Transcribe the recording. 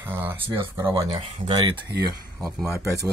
Свет в караване горит, и вот мы опять.